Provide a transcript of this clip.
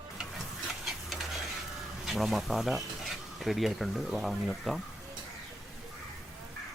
നമ്മുടെ മസാല റെഡി ആയിട്ടുണ്ട്, വാങ്ങി വെക്കാം.